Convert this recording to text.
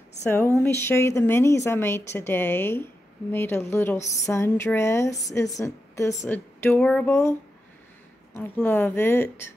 So let me show you the minis I made today. Made a little sundress. Isn't this adorable? I love it.